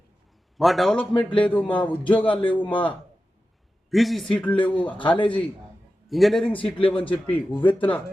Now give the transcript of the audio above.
మా డెవలప్మెంట్ లేదు, మా ఉద్యోగాలు లేవు, మా పీజీ సీట్లు లేవు, కాలేజీ ఇంజనీరింగ్ సీట్లు లేవు అని చెప్పి ఉవ్వెత్తున.